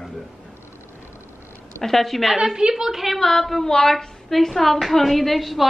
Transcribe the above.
I thought you meant And then people came up and walked. They saw the pony. They just walked.